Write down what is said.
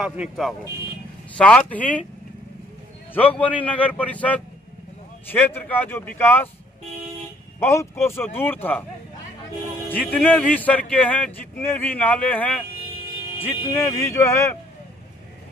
प्राथमिकता हो। साथ ही जोगबनी नगर परिषद क्षेत्र का जो विकास बहुत कोसों दूर था, जितने भी सड़कें हैं, जितने भी नाले हैं, जितने भी जो है।